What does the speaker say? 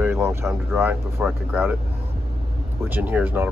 Very long time to dry before I could grout it, which in here is not a